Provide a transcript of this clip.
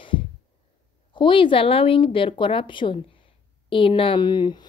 Who is allowing their corruption in?